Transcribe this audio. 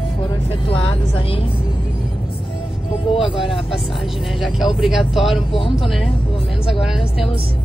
Foram efetuadas aí. Ficou boa agora a passagem, né? Já que é obrigatório um ponto, né? Pelo menos agora nós temos.